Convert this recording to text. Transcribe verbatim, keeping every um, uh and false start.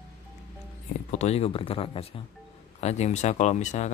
Ini foto juga bergerak guys ya. Kalian yang bisa kalau misalnya.